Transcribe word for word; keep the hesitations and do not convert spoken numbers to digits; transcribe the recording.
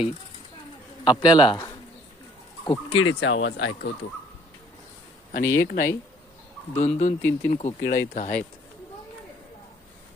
आपल्याला कोकिळेचा आवाज ऐकवतो आणि एक नाही, दोन दोन तीन तीन कोकिळा इथं आहेत.